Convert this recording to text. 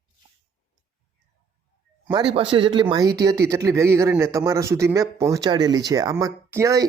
મારી પાસે જેટલી માહિતી હતી તેટલી ભેગી કરીને તમારા સુધી મેં પહોંચાડેલી છે. આમાં ક્યાંય.